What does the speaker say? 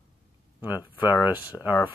Faris.